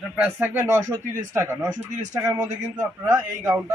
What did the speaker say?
Price থাকবে 930 টাকা। 930 টাকার মধ্যে কিন্তু আপনারা এই গাউনটা।